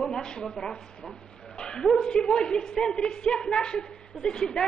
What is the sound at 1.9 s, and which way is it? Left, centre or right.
A woman's voice, centre.